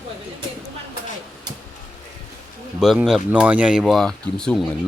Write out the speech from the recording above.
เบิ่งครับ หน่อใหญ่บ่ กิมซุง